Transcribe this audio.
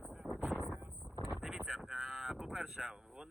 Дивіться, по-перше, вони.